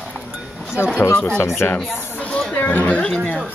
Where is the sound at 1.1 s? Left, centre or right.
Left.